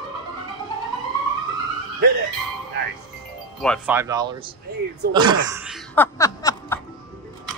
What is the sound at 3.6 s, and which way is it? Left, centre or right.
Speech, centre.